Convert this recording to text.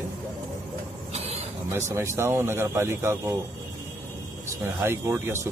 मैं समझता हूँ नगर पालिका को इसमें हाई कोर्ट या।